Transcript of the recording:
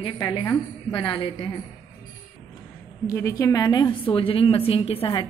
पहले हम बना लेते हैं। ये देखिए, मैंने सोल्जरिंग मशीन की सहायता।